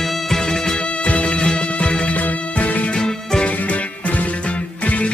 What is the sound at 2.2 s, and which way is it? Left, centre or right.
Music, left.